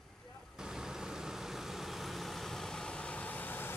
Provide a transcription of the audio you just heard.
(no speech)